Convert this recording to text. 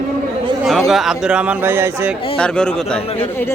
আমাকে আব্দুর রহমান ভাই আইছে, তার গরু কোথায়?